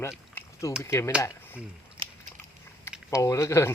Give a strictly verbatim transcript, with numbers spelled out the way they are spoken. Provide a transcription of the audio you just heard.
แล้วสู้พี่เกมไม่ได้ อืม โปรเหลือเกิน